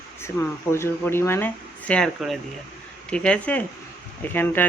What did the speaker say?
প্রচুর পরিমাণে শেয়ার করে দিও, ঠিক আছে? এখানটা।